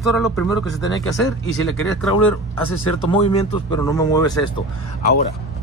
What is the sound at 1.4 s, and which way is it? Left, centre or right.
Speech, left.